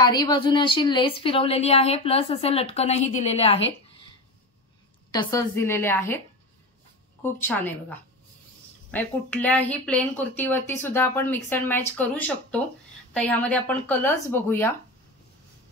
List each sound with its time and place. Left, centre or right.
0.0 s a woman's voice: centre
5.1 s a woman's voice: centre
7.3 s speech: centre